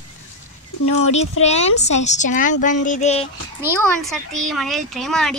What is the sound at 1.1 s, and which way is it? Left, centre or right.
A woman's voice, left.